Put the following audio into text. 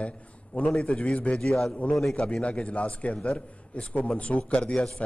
उन्होंने तजवीज़ भेजी, आज उन्होंने काबीना के इजलास के अंदर इसको मनसूख कर दिया इस।